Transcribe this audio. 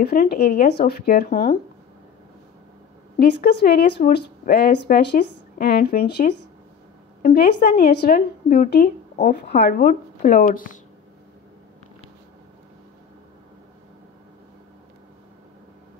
Different areas of your home. Discuss various wood species and finishes. Embrace the natural beauty of hardwood floors.